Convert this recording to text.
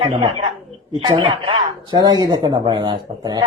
ಕಣಮ್ಮ. ಇದು ಚೆನ್ನಾಗಿದೆ ಕಣಮ್ಮ ಇದು ಆಸ್ಪತ್ರೆ.